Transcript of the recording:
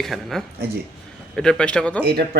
এখানে না? জি। এটার প্রাইসটা কত? এটার।